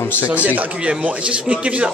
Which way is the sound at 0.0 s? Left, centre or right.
Left.